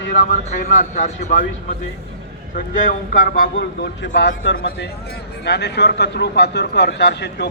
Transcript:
हिरामन खैरनार 422 मते, संजय ओंकार बागुल 272 मते, ज्ञानेश्वर कचरू पाचोरकर 454.